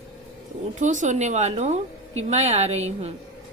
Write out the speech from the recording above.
उठो सोने वालों कि मैं आ रही हूँ।